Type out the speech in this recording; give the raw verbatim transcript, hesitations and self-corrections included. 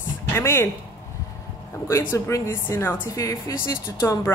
I mean, I'm going to bring this thing out. If it refuses to turn brown.